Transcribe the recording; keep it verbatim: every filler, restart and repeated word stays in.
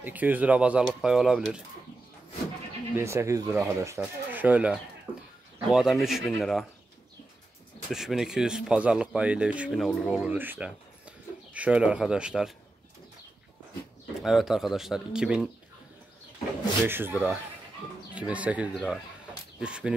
iki yüz lira pazarlık payı olabilir. bin sekiz yüz lira arkadaşlar. Şöyle. Bu adam üç bin lira. üç bin iki yüz pazarlık payı ile üç bin olur olur işte. Şöyle arkadaşlar. Evet arkadaşlar, iki bin beş yüz lira. iki bin sekiz yüz lira. üç bin.